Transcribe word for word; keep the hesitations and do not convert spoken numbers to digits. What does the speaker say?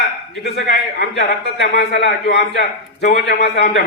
की जसं काय आमच्या रक्तातल्या माणसाला किंवा आमच्या जवळच्या माणसाला, आमच्या.